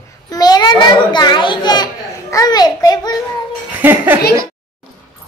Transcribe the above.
मेरा नाम गाइस है और मेरे को ही बुलवा रहे।